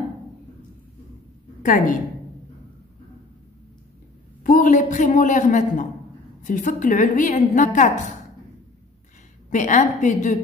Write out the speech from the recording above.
Canine. Pour les prémolaires maintenant, في الفك العلوي عندنا 4 P1, P2.